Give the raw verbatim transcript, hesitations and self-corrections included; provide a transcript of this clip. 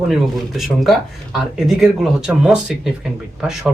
সর্বনিম্ন গুরুত্বের সংখ্যা, আর এদিকের গুলো হচ্ছে most significant bit বা।